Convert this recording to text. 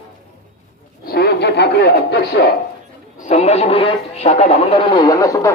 सुयोगजी ठाकरे, अध्यक्ष, संभाजी ब्रिगेड शाखा धामणगाव रेल्वे यांना सुद्धा.